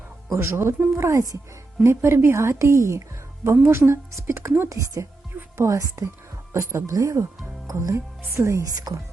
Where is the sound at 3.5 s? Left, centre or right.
Right.